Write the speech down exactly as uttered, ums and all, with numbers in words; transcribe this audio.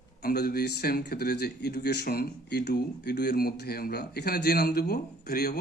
আমরা যদি সেম ক্ষেত্রে যে education, edu, edu এর মধ্যে আমরা এখানে যে নাম দেব ভেরিয়েবল।